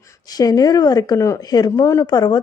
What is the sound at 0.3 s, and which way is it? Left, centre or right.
A woman's voice, left.